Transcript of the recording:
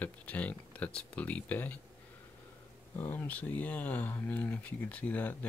Up the tank, that's Felipe. So yeah, I mean, if you could see that.